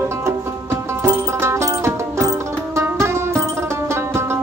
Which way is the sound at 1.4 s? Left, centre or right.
Right.